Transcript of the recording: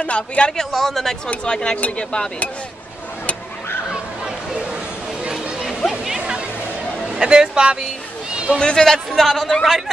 Enough. We got to get low on the next one so I can actually get Bobby. And there's Bobby, the loser that's not on the ride.